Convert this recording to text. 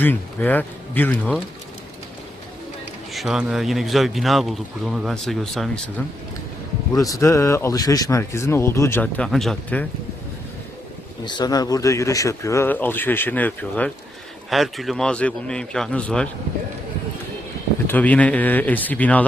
Brün veya Bruno. Şu an yine güzel bir bina bulduk burada, onu ben size göstermek istedim. Burası da alışveriş merkezinin olduğu cadde, ana cadde. İnsanlar burada yürüyüş yapıyor, alışverişlerini yapıyorlar. Her türlü mağazayı bulma imkanınız var. Tabii yine eski binalar.